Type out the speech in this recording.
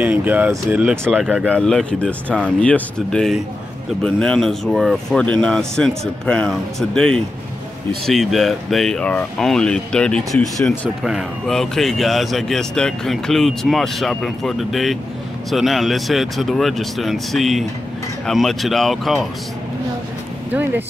And guys, it looks like I got lucky this time. Yesterday, the bananas were 49 cents a pound. Today, you see that they are only 32 cents a pound. Well, okay, guys, I guess that concludes my shopping for the day. So now let's head to the register and see how much it all costs. Doing this.